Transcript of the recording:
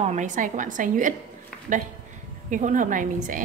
Máy xay các bạn xay nhuyễn. Đây, cái hỗn hợp này mình sẽ.